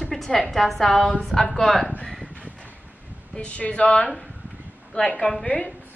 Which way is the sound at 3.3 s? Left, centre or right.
Left.